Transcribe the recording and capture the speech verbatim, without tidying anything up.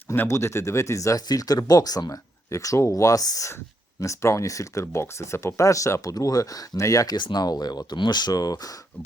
Не будете дивитись за фільтрбоксами, якщо у вас несправні фільтрбокси. Це по-перше, а по-друге, неякісна олива. Тому що